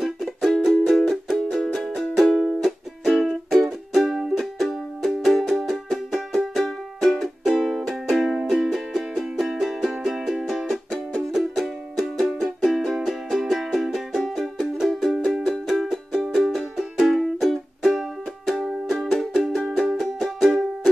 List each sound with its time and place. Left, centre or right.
0.0 s music: centre
3.1 s music: centre
10.5 s music: centre
15.9 s music: centre
16.5 s music: centre
17.0 s music: centre